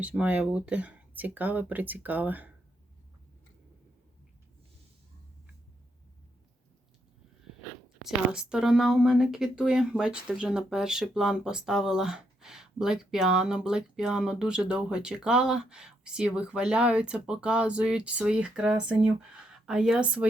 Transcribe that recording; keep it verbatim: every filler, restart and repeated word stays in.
Ось має бути цікаве, прицікаве. Ця сторона у мене квітує. Бачите, вже на перший план поставила Black Piano. Black Piano дуже довго чекала. Всі вихваляються, показують своїх красенів. А я свої.